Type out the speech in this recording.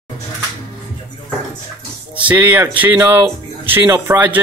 City of Chino, Chino Project.